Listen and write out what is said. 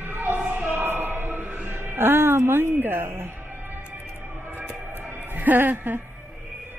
Ah, manga.